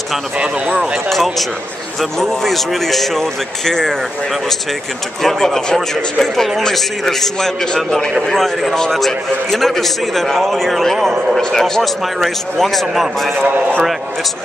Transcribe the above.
Kind of other world, the culture. The movies really show the care that was taken to grooming the horses. People only see the sweat and the riding and all that stuff. You never see that all year long. A horse might race once a month. Correct. It's